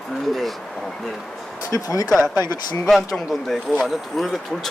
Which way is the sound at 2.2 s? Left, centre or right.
Right.